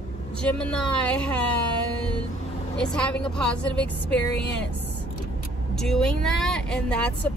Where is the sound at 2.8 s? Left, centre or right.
Centre.